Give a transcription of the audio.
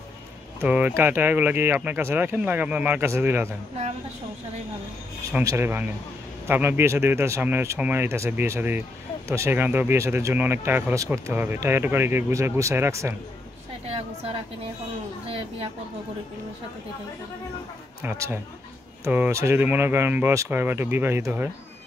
তো টাকাগুলো কি আপনার কাছে রাখেন না আপনার মার কাছে তুলে দেন? না, আমাদের সংসারেই ভালো। সংসারে ভাঙে। তো আপনার বিয়ে শাদী তার সামনে সময় আইতেছে বিয়ে শাদী, তো সেখানে তো বিয়ে শাদীর জন্য অনেক টাকা খরচ করতে হবে। টাকা টুকা কি গুছায় রাখছেন? সেই টাকা গুছা রাখিনি, এখন যে বিয়া করবো গরিবের মেয়ের সাথে দেখাই করবো। আচ্ছা, তো সে যদি মনে করেন বয়স্ক হয় বা একটু বিবাহিত হয়?